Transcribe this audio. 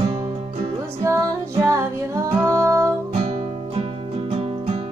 Who's gonna drive you home?